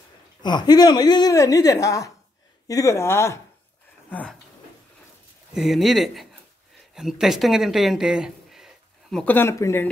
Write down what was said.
ఇదిగోమ్మా, ఇదిగో నీదేరా, ఇదిగోరా, ఇది నీదే. ఎంత ఇష్టంగా తింటాయంటే మొక్కజొన్న పిండి అండి.